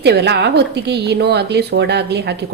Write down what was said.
ಆ ಹೊತ್ತಿಗೆ ಈನೋ ಆಗಲಿ ಸೋಡಾ ಆಗಲಿ ಹಾಕಿ.